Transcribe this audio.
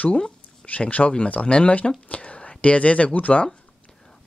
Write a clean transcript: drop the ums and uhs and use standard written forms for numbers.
Shengshou, wie man es auch nennen möchte, der sehr, sehr gut war.